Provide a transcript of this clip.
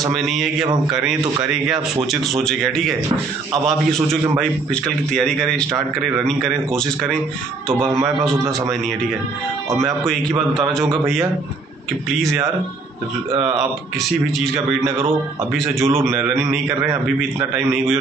समय नहीं है कि अब हम करें तो करें क्या, अब सोचें तो सोचें क्या, ठीक है। अब आप ये सोचो कि हम भाई फिजिकल की तैयारी करें, स्टार्ट करें, रनिंग करें, कोशिश करें, तो हमारे पास उतना समय नहीं है, ठीक है। और मैं आपको एक ही बात बताना चाहूँगा भैया कि प्लीज़ यार आप किसी भी चीज़ का वेट ना करो। अभी से जो लोग रनिंग नहीं कर रहे हैं, अभी भी इतना टाइम नहीं गुजर।